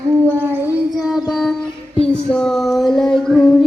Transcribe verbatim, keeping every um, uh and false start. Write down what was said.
আগুৱাই যাবা, পিছলৈ ঘূৰি।